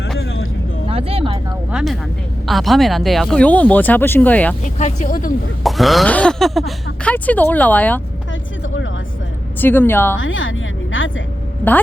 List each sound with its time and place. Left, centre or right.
0.2 s vehicle: left
0.9 s a sound: right
1.7 s speech: centre
4.6 s speech: left
5.6 s speech: centre
8.3 s vehicle: left
9.6 s speech: centre
10.2 s music: left